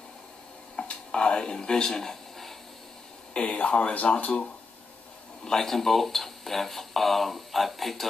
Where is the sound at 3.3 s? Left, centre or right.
Left.